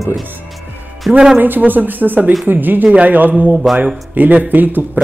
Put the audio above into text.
2. Primeiramente, você precisa saber que o DJI Osmo Mobile ele é feito para